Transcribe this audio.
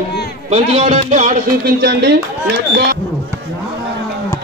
మంచిగా ఆడండి, ఆట చూపించండి. Net ball.